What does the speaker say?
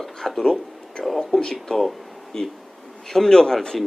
가도록 조금씩 더 협력할 수 있는.